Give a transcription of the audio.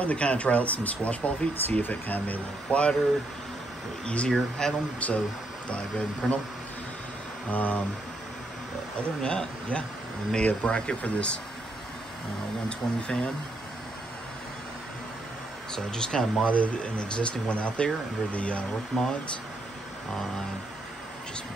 I wanted to kind of try out some squash ball feet, see if it kind of made it a little quieter, a little easier to have them. So I thought I'd go ahead and print them. But other than that, yeah, I made a bracket for this 120 fan. So I just kind of modded an existing one out there under the Rook mods. Just